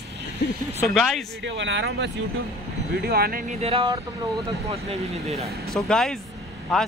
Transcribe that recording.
So guys, video बना रहा हूँ बस, यूट्यूब वीडियो आने नहीं दे रहा और तुम लोगों तक पहुँचने भी नहीं दे रहा। सो गाइस, आज।